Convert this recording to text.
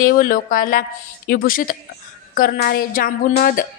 देवलोकाला विभूषित करणारे जंबूनद.